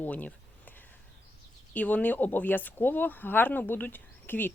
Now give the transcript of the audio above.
І вони обов'язково гарно будуть квітнути.